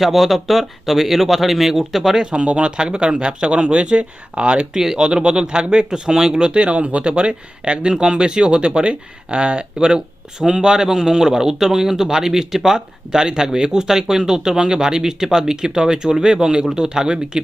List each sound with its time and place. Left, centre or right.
0.0 s speech: centre
2.1 s speech: right
4.7 s speech: centre
6.5 s speech: right; by 12.8 s centre
13.1 s speech: right